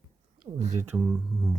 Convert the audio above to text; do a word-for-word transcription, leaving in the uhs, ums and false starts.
이제 좀.